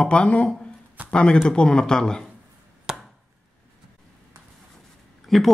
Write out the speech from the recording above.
Πάνω, πάμε για το επόμενο απ' τα άλλα. Λοιπόν,